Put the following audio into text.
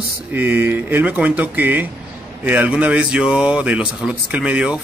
Él me comentó que alguna vez yo, de los ajolotes que él me dio,